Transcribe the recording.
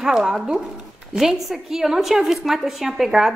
Ralado. Gente, isso aqui eu não tinha visto que o Matheus tinha pegado.